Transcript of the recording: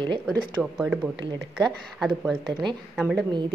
ഒരു സ്റ്റോപ്പേർഡ് ബോട്ടിൽ എടുക്കുക. അതുപോലെ തന്നെ നമ്മുടെ മീതി.